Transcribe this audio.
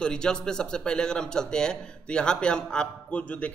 तो रिजल्ट्स पे सबसे पहले अगर हम चलते हैं तो यहाँ पे हम आपको जो देखने